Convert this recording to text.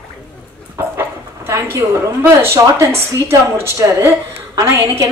Thank you. ரொம்ப short and ஸ்வீட்டாக முடிச்சிட்டாரு. ஆனால் எனக்கு என்ன